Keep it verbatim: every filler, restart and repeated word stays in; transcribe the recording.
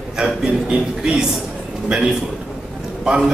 Have been increased manifold.